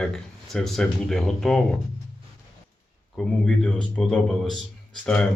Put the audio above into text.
Як це все буде готово. Кому відео сподобалось, ставимо.